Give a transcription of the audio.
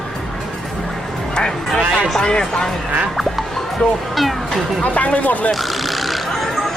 อะไร ตังค์เนี่ยตังค์ ฮะ ดู เอาตังค์ไปหมดเลย